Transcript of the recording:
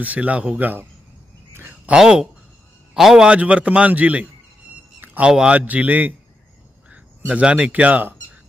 सिलसिला होगा। आओ आओ आज वर्तमान जी लें, आओ आज जी लें, न जाने क्या।